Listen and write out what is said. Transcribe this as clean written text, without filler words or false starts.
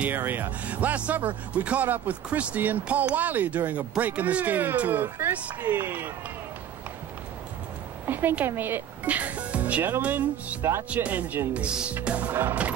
The area. Last summer, we caught up with Christy and Paul Wiley during a break in the skating tour. Christy! I think I made it. Gentlemen, start your engines.